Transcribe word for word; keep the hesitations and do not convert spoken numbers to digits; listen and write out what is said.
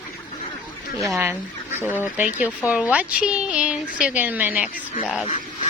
Yan. So, thank you for watching and see you again in my next vlog.